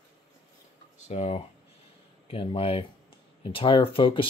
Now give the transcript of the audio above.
So again, my entire focus